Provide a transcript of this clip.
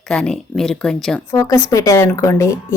కానీ మీరు కొంచెం ఫోకస్ పెట్టారనుకోండి.